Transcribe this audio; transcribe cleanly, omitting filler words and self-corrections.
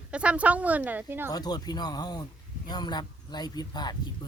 ก็ซ้ำ20,000น่ะพี่น้อง ขอโทษพี่น้องเฮายอมรับไรผิดพลาดที่เปิ